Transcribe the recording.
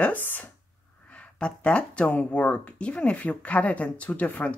This, but that don't work. Even if you cut it in two different